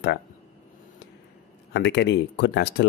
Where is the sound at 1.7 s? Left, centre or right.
Left.